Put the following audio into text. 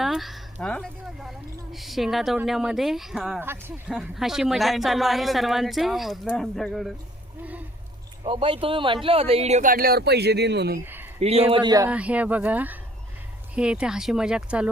शेंगा तोडण्यामध्ये अशी मजाक चालू आहे सर्वांचे. ओ बाई, तुम्ही म्हटलं होतं व्हिडिओ काढल्यावर पैसे देईन म्हणून. व्हिडिओ मध्ये या. हे बघा, हे बघा, हे इथे हशी मजाक चालू.